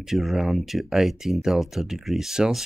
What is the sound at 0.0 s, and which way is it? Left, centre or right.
Speech, centre.